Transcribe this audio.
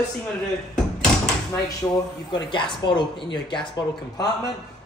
First thing you want to do is make sure you've got a gas bottle in your gas bottle compartment.